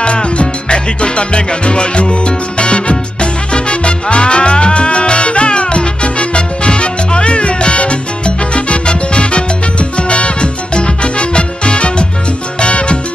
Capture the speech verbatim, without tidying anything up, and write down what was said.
México y también a Nueva York. ¡Anda! ¡Ahí!